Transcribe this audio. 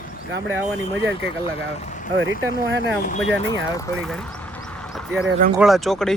ગામડે આવવાની મજા જ કંઈક અલગ આવે. હવે રિટર્નમાં હે ને આમ મજા નહીં આવે થોડી ઘણી. અત્યારે રંઘોળા ચોકડી.